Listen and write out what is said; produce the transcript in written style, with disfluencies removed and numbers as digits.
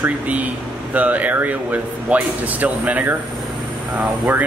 Treat the area with white distilled vinegar. We're going